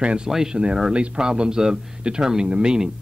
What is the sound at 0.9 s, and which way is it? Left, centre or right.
Speech, right.